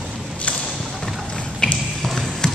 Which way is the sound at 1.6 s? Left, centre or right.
Centre.